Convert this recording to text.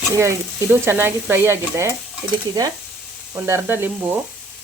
ಈಗ ಇದು ಚೆನ್ನಾಗಿ ಫ್ರೈ ಆಗಿದೆ. ಇದಕ್ಕೀಗ ಒಂದು ಅರ್ಧ ಲಿಂಬು.